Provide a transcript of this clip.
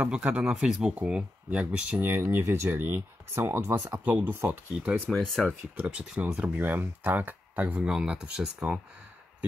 Blokada na Facebooku, jakbyście nie wiedzieli. Chcą od was uploadu fotki. To jest moje selfie, które przed chwilą zrobiłem. Tak wygląda to wszystko.